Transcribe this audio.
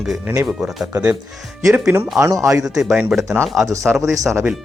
இங்கு நினைவு கூறத்தக்கது. இருப்பினும் அணு ஆயுதத்தை பயன்படுத்தினால் அது சர்வதேச அளவில்